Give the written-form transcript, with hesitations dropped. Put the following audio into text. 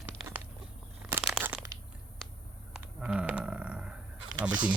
เอาไปทิ้ง